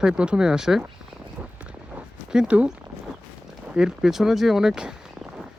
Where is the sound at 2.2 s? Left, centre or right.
Centre.